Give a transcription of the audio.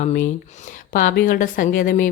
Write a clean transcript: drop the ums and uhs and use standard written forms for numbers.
ആമേൻ. പാപികളുടെ സങ്കേതമേ,